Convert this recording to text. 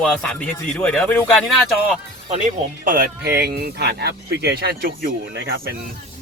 3D HD ด้วย เดี๋ยวเราไปดูกันที่หน้าจอ ตอนนี้ผมเปิดเพลงผ่านแอปพลิเคชัน JOOX อยู่นะครับ เป็น